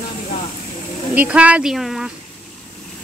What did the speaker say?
दिखा दी मम्मा।